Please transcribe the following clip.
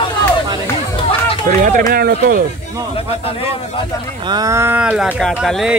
Pero ya terminaron los todos. No, la Cataleya me falta a mí. Ah, la Cataleya.